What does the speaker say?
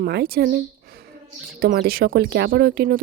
My channel. তোমাদের সকলকে আবারও একটি নতুন।